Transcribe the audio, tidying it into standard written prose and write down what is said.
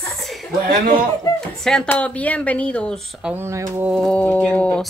Bueno. Sean todos bienvenidos a un nuevo